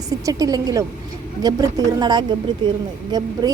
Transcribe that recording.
രസിച്ചിട്ടില്ലെങ്കിലും ഗബ്രി തീർന്നടാ, ഗബ്രി തീർന്ന്. ഗബ്രി.